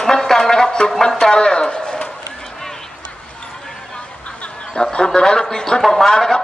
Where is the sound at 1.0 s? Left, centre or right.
Left.